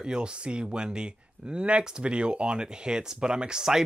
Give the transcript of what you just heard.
You'll see when the next video on it hits, but I'm excited.